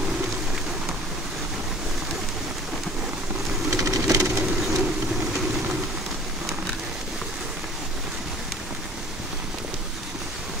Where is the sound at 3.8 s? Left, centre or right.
Right.